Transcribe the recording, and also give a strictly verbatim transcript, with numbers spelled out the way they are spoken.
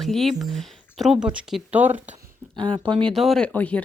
Хліб, трубочки, торт, е, помідори, огірки.